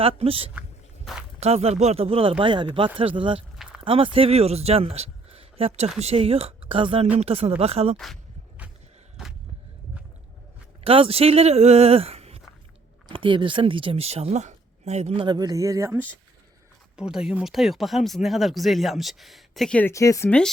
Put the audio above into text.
Atmış. Gazlar bu arada buralar bayağı bir batırdılar. Ama seviyoruz canlar. Yapacak bir şey yok. Gazların yumurtasına da bakalım. Gaz şeyleri diyebilirsem diyeceğim inşallah. Hayır, bunlara böyle yer yapmış. Burada yumurta yok. Bakar mısın ne kadar güzel yapmış. Tekeri kesmiş.